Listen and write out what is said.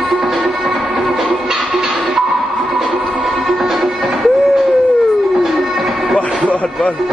Var.